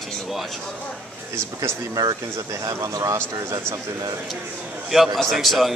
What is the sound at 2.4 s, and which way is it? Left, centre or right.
Speech, right.